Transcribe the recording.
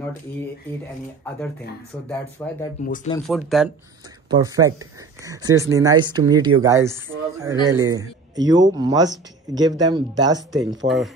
Not eat any other thing. So that's why that Muslim food that perfect. Seriously, nice to meet you guys. Really, you must give them best thing for.